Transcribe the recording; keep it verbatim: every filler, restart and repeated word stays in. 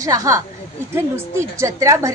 शहा इथे नुसती जत्रा भरली.